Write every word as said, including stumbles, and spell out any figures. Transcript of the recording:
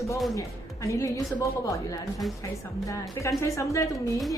เนี่ย อันนี้ reusable ก็บอกอยู่แล้วนะคะใช้ซ้ำได้ แต่การใช้ซ้ำได้ตรงนี้เนี่ย